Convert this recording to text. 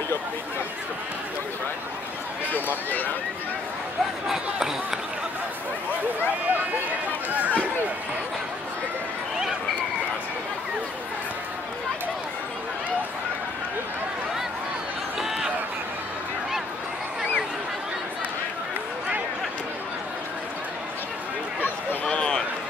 You're mucking around. Lucas, come on.